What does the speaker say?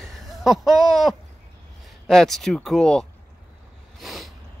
Oh, that's too cool.